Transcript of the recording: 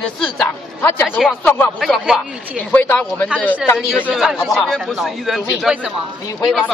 的市长，他讲的话算话不算话？你回答我们的当地的市长好不好？为什么？你回答。